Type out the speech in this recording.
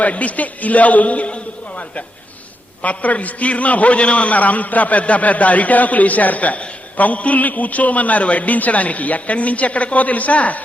వడ్డిస్తే ఇలా వంగి అందుకోవాలట. పత్ర విస్తీర్ణ భోజనం అన్నారు. అంత పెద్ద పెద్ద అరిటాకులు వేశారట. పంక్తుల్ని కూర్చోమన్నారు వడ్డించడానికి. ఎక్కడి నుంచి ఎక్కడికో తెలుసా?